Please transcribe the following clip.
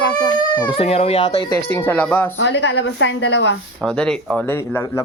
Pasok. Gusto niya raw yata i-testing sa labas. O, halika, labas tayong dalawa. O, dali. O, dali.